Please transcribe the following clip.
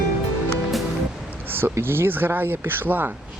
Її зграя пішла.